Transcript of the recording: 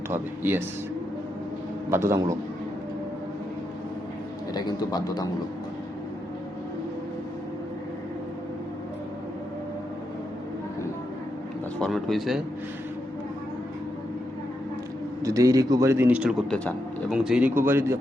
হবে, ইয়েস, বাধ্যতামূলক, এটা কিন্তু বাধ্যতামূলক। বাস ফরম্যাট হয়েছে। যদি এই রিকভারি দিয়ে ইনস্টল করতে চান এবং যেই রিকভারি দিয়ে।